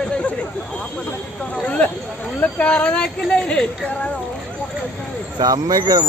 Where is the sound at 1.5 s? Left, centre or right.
Left.